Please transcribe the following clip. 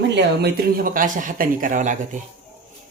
म्हणल्या मैत्रीण, हे बघा, अशा हाताने करावं लागत आहे.